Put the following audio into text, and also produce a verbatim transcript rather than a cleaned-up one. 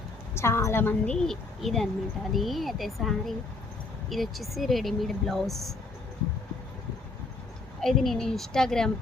చాలామంది ఇదన్నమాట అది. అయితే శారీ ఇది వచ్చేసి రెడీమేడ్ బ్లౌజ్. ఇది నేను ఇన్స్టాగ్రామ్.